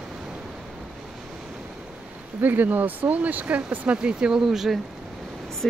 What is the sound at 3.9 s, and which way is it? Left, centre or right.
Speech, centre.